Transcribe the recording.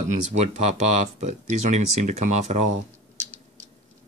Buttons would pop off, but these don't even seem to come off at all.